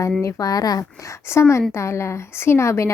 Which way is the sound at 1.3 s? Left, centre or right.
Left.